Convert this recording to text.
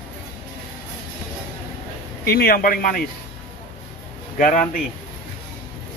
Ini yang paling manis. Garanti.